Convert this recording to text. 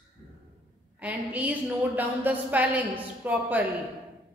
And please note down the spellings properly.